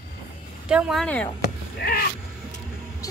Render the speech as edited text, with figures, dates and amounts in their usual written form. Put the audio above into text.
Don't want to.